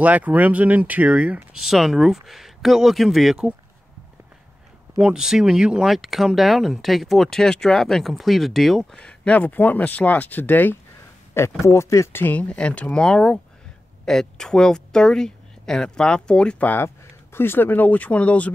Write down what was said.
Black rims and interior, sunroof, good looking vehicle. Want to see when you'd like to come down and take it for a test drive and complete a deal. Now have appointment slots today at 4:15 and tomorrow at 12:30 and at 5:45. Please let me know which one of those will